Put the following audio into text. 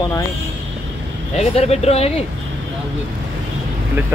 कौन आई है कि तेरे बेडरूम है कि?